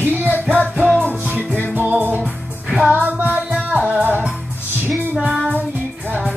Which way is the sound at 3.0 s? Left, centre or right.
Right.